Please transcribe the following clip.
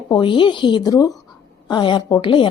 போய் ஹீத்ரூ ஏர்போர்ட்டில்.